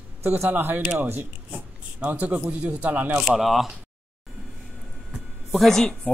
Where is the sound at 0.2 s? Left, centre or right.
Right.